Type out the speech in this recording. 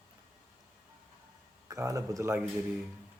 ಕಾಲ ಬದಲಾಗಿದೆ ರೀ.